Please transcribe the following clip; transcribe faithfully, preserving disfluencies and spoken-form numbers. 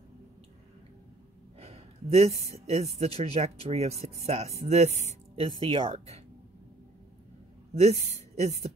This is the trajectory of success. This is the arc. This is the